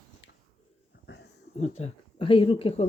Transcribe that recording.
Отак. Ай, руки холодні.